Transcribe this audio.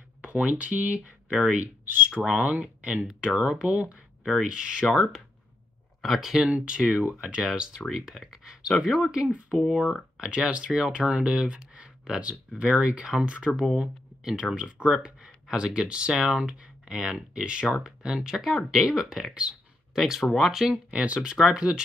pointy, very strong and durable, very sharp, akin to a Jazz 3 pick. So if you're looking for a Jazz 3 alternative that's very comfortable in terms of grip, has a good sound, and is sharp, then check out Deva Picks. Thanks for watching and subscribe to the channel.